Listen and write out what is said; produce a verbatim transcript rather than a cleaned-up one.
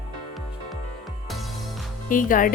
এই গার্ডেন।